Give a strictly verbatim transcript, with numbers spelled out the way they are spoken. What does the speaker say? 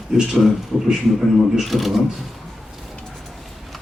Jeszcze poprosimy panią Agnieszkę Holland.